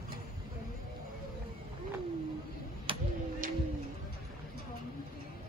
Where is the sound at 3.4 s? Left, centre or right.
Right.